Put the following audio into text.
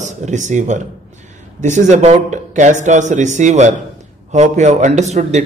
Receiver. This is about CASTOS receiver. Hope you have understood the